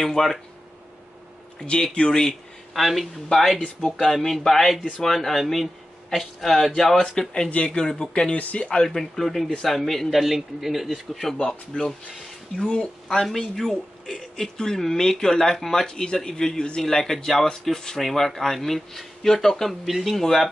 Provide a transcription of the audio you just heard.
Framework, jQuery. I mean, buy this book. I mean, buy this one. I mean, JavaScript and jQuery book. Can you see? I'll be including this, I mean, in the link in the description box below. It will make your life much easier if you're using like a JavaScript framework. I mean, you're talking building web.